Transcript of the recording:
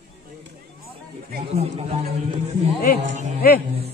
Eh.